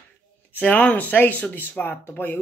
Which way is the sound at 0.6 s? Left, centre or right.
Left.